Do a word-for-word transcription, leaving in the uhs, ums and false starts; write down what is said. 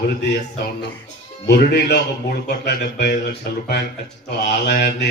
అభివృద్ధి చేస్తా ఉన్నాం. మురుడిలో ఒక మూడు కోట్ల డెబ్బై ఐదు లక్షల రూపాయల ఖర్చుతో ఆలయాన్ని.